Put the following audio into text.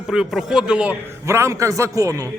Проходило в рамках закону.